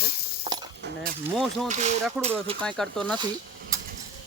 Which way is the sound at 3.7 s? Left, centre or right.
Centre.